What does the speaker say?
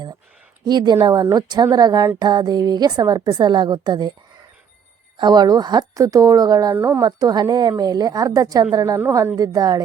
ಈ ದಿನವನ್ನು ಚಂದ್ರಘಂಟಾ ದೇವಿಗೆ ಸಮರ್ಪಿಸಲಾಗುತ್ತದೆ. ಅವಳು 10 ತೋಳುಗಳನ್ನು ಮತ್ತು ಹಣೆಯ ಮೇಲೆ ಅರ್ಧ ಚಂದ್ರನನ್ನು ಹೊಂದಿದ್ದಾಳೆ.